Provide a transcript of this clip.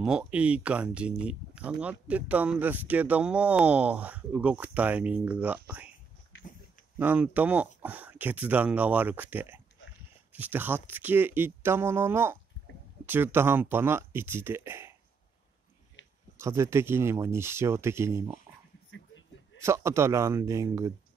もいい感じに上がってたんですけども、動くタイミングがなんとも決断が悪くて、そしてはっつきへ行ったものの中途半端な位置で、風的にも日照的にも。さあ、あとはランディング。